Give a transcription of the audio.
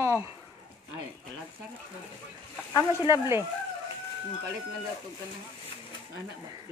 Ay, talagsarap ko. Ama si Lovely. Yung palit na daw ka na. Anak ba?